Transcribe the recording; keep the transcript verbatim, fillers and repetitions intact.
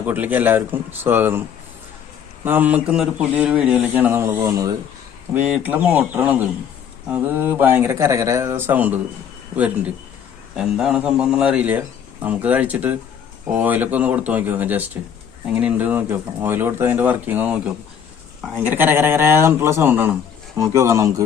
കൂട്ടിലേക്ക് എല്ലാവർക്കും സ്വാഗതം. നമുക്കിന്നൊരു പുതിയൊരു വീഡിയോയിലേക്കാണ് നമ്മൾ പോകുന്നത്. വീട്ടിലെ മോട്ടറാണത്. അത് ഭയങ്കര കരകര സൗണ്ട് വരുന്നുണ്ട്. എന്താണ് സംഭവം എന്നുള്ള അറിയില്ല. നമുക്ക് കഴിച്ചിട്ട് ഓയിലൊക്കെ ഒന്ന് കൊടുത്ത് നോക്കി നോക്കാം. ജസ്റ്റ് എങ്ങനെയുണ്ട് നോക്കി നോക്കാം. ഓയിൽ കൊടുത്ത് അതിന്റെ വർക്കിംഗ് നോക്കി നോക്കാം. ഭയങ്കര കരകര കര പറഞ്ഞിട്ടുള്ള സൗണ്ടാണ്. നോക്കി നോക്കാം നമുക്ക്.